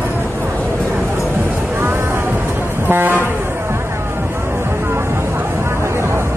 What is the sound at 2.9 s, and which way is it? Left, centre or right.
Vehicle, right.